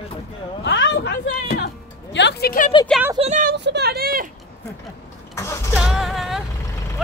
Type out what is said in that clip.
아우, 감사해요. 역시 캠핑장 소나무 수발이. 자.